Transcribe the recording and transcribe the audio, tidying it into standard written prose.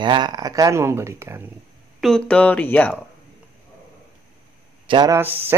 Akan memberikan tutorial cara.